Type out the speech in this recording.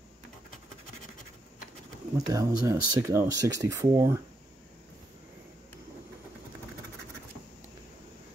What the hell is that? 64.